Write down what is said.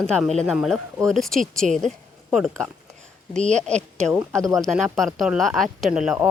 തമ്മിൽ നമ്മൾ ഒരു സ്റ്റിച്ച് ചെയ്ത് കൊടുക്കാം. ഇത് ഈ ഏറ്റവും അതുപോലെ തന്നെ അപ്പുറത്തുള്ള അറ്റുണ്ടല്ലോ.